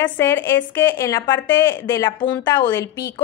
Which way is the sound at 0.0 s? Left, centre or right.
Centre.